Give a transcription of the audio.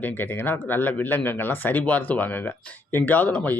அப்படின்னு கேட்டிங்கன்னா, நல்ல வில்லங்கங்கள்லாம் சரிபார்த்து வாங்குங்க. எங்கேயாவது நம்ம.